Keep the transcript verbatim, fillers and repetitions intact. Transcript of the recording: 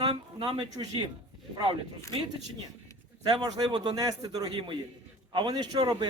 Нам, нами чужі правлять, розумієте чи ні? Це важливо донести, дорогі мої. А вони що робили?